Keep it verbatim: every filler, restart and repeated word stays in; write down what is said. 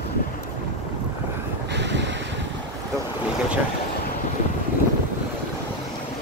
Ito, tumigil siya.